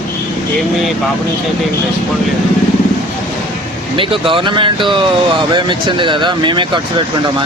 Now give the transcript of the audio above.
ఏమి బాబు నుంచి అయితే ఏం రెస్పాండ్ లేదు. మీకు గవర్నమెంట్ అభయం ఇచ్చింది కదా, మేమే ఖర్చు పెట్టుకుంటాం.